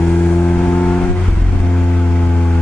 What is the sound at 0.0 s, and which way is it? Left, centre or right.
Vehicle, left.